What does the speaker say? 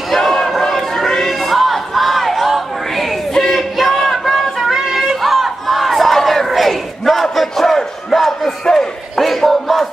Your rosaries off my ovaries. Keep your rosaries off my Their feet. Not the church, not the state. People must.